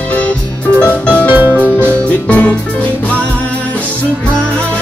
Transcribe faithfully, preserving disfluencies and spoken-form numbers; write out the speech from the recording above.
It took me by surprise.